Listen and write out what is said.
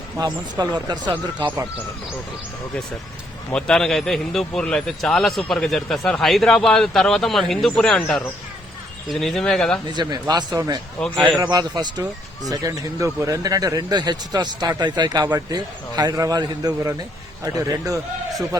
మా municipal workers అందరూ కాపాడతారు. Okay okay sir, మొత్తానికైతే హిందూపూర్లో అయితే చాలా సూపర్ గా జరుగుతుంది సార్. హైదరాబాద్ తర్వాత మన హిందూపూరే అంటారు, ఇది నిజమే కదా? నిజమే, వాస్తవమే. Hyderabad first, second Hindupur. ఎందుకంటే రెండు హెచ్ తో స్టార్ట్ అవుతాయి కాబట్టి హైదరాబాద్, హిందూపూర్ అని. అటు రెండు సూపర్.